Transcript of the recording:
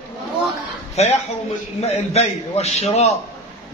فيحرم البيع والشراء.